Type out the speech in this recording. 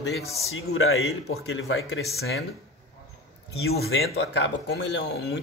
Poder segurar ele, porque ele vai crescendo e o vento acaba, como ele é muito